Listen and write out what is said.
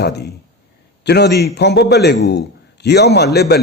သည်။ကျွန်တော်သည်ဖောင်ပတ်ပတ်လည်ကိုရေအောက်မှလှည့်ပတ်။